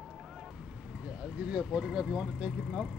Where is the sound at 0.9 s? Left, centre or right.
Right.